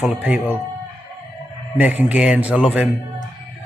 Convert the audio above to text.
Full of people making gains. I love him.